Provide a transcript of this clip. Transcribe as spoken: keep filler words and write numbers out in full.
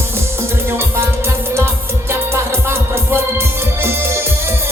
ក្រខ្ញុំបានកន្លោះចាប់ប៉ះរបស់ប្រពន្ធទី។